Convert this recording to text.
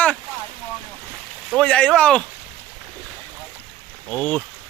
ตัวใหญ่หรือเปล่า โอ้